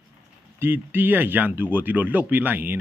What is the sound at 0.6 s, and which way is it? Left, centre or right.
Speech, right.